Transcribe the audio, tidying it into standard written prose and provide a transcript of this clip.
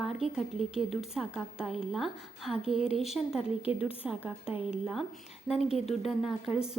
ಬಾಡಿಗೆ ಕಟ್ಟಲಿಕ್ಕೆ ದುಡ್ಡು ಸಾಕಾಗ್ತಾ ಇಲ್ಲ, ಹಾಗೆ ರೇಷನ್ ತರಲಿಕ್ಕೆ ದುಡ್ಡು ಸಾಕಾಗ್ತಾ ಇಲ್ಲ, ನನಗೆ ದುಡ್ಡನ್ನು ಕಳಿಸು.